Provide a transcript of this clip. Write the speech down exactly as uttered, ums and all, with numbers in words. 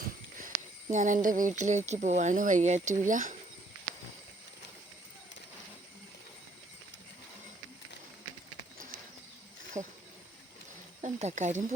ഞാൻ എന്റെ വീട്ടിലേക്ക് പോവാണ്, വയ്യാറ്റുപുഴ. എന്താ കരിമ്പ്.